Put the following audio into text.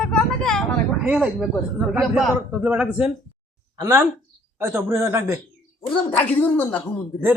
আর একবার খাইয়ে লাই একবার। তোর ডাক দিছেন আনান, এই তো বুড়ি ডাক দে। ওর নাম ডাকি দিবেন না হুমুন। দে।